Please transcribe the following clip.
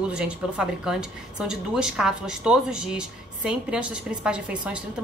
Uso, gente, pelo fabricante, são de 2 cápsulas todos os dias, sempre antes das principais refeições, 30